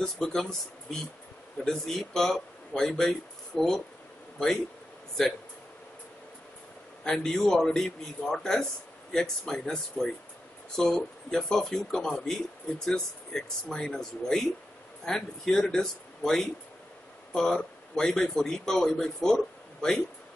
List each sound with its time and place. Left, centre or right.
0.0 s speech: centre
1.6 s speech: centre
5.2 s speech: centre
7.1 s speech: centre